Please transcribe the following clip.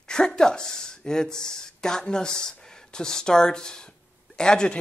tricked us. It's gotten us to start agitating.